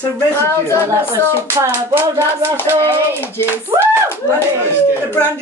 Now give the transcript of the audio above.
A residue. Well done, That was superb. Well done, Russell. Ages. Woo! The brandy.